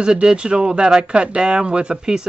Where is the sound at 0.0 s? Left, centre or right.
Right.